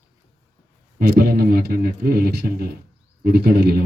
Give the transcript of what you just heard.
మైపాలన్న మాట్లాడినట్లు ఎలక్షన్లో గుడికాడ.